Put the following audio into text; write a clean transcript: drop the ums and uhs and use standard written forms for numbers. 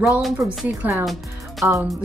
Rollum from C-Clown.